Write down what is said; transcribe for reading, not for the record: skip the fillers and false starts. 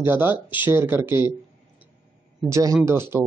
ज़्यादा शेयर करके। जय हिंद दोस्तों।